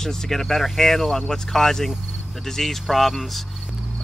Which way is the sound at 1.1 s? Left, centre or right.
Centre.